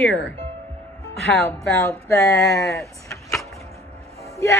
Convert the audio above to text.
Here. How about that? Yeah.